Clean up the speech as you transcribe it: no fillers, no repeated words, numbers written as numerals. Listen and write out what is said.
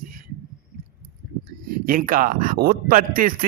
ఇంకా ఉత్పత్తి.